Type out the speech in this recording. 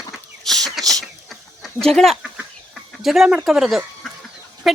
ಜಗಳ ಜಗಳ ಮಾಡ್ಕೊಬರೋದು.